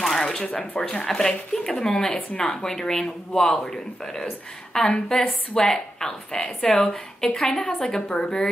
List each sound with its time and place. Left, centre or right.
0.0 s shuffling cards: centre
0.4 s speech: left
0.7 s a woman's voice: centre
7.2 s speech: centre